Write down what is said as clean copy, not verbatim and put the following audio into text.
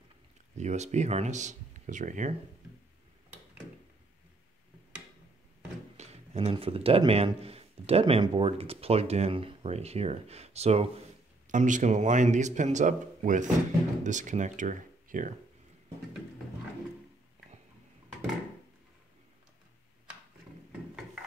The USB harness goes right here. And then for the Deadman board gets plugged in right here. So I'm just going to line these pins up with this connector here.